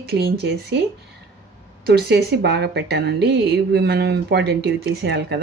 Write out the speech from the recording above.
Clean చేసి తుడిసేసి బాగా పెట్టానండి. ఇవి మనం ఇంపార్టెంట్, ఇవి తీసేయాలి కదా.